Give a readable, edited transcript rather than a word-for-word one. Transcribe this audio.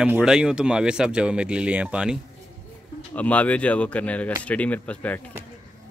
मैं मुड़ा ही हूँ तो माविया साहब जो मेरे लिए लिए हैं पानी, और माविया जो है वो करने लगा स्टडी मेरे पास बैठ के।